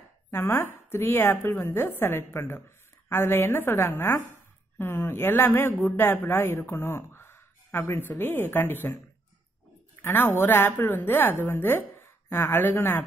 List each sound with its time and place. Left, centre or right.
0.3 s speech: left
10.0 s a woman's voice: left